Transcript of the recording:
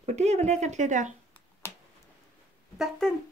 Og det er vel egentlig det. Dette er en